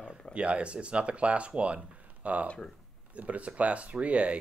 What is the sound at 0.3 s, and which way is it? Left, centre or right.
Speech, right.